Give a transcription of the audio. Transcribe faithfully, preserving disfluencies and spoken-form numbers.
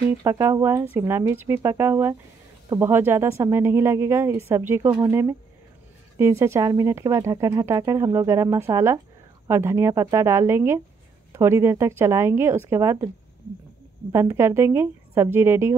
भी पका हुआ है, शिमला मिर्च भी पका हुआ है, तो बहुत ज़्यादा समय नहीं लगेगा इस सब्ज़ी को होने में। तीन से चार मिनट के बाद ढक्कन हटाकर हम लोग गरम मसाला और धनिया पत्ता डाल लेंगे। थोड़ी देर तक चलाएंगे, उसके बाद बंद कर देंगे। सब्ज़ी रेडी हो।